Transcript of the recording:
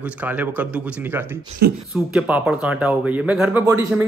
कुछ खा ले, वो कद्दू कुछ नहीं खाती, सूख के पापड़ कांटा हो गई है। मैं घर पे बॉडी शेमिंग।